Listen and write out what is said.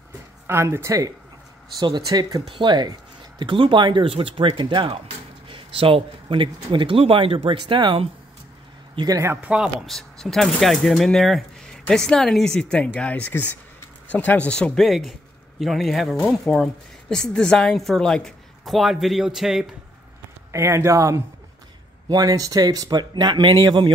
on the tape so the tape can play. The Glubinder is what's breaking down. So when the glue binder breaks down, you're gonna have problems. Sometimes you gotta get them in there. It's not an easy thing, guys, because sometimes they're so big, you don't even have a room for them. This is designed for like quad videotape and 1-inch tapes, but not many of them.